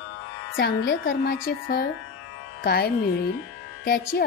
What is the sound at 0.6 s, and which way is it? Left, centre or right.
Speech, left.